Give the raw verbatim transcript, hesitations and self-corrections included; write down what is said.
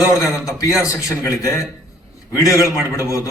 ಅವ್ರದ್ದೇ ಆದಂಥ P R ಸೆಕ್ಷನ್ಗಳಿದೆ, ವಿಡಿಯೋಗಳು ಮಾಡಿಬಿಡ್ಬೋದು.